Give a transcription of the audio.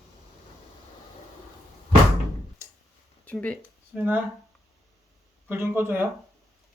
준비. 수민아, 불 좀 꺼줘요.